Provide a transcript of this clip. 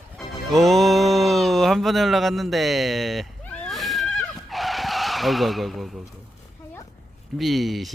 오, 한 번에 올라갔는데. 어이구, 어이구, 어이구, 어이구. 준비.